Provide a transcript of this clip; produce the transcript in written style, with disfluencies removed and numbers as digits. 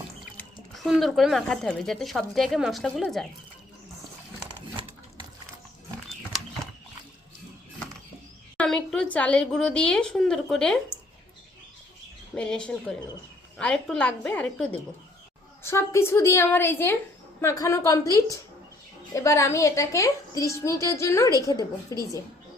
সুন্দর করে মাখাতে হবে যাতে সব জায়গায় মশলাগুলো যায়। আমি একটু চালের গুঁড়ো দিয়ে সুন্দর করে ম্যারিনেশন করে নেব। আর একটু লাগবে, আর একটু দেবো। সব কিছু দিয়ে আমার এই যে মাখানো কমপ্লিট। এবার আমি এটাকে 30 মিনিটের জন্য রেখে দেবো ফ্রিজে।